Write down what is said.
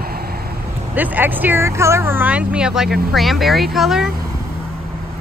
This exterior color reminds me of like a cranberry color.